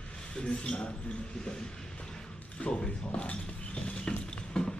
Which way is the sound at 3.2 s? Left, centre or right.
Left.